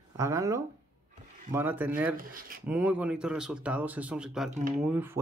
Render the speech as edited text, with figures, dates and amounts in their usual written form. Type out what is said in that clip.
Háganlo, van a tener muy bonitos resultados. Es un ritual muy fuerte.